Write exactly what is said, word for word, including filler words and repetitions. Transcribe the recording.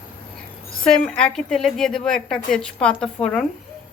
Same একই তেলে দিয়ে দেবো একটা তেজপাতা ফোড়ন।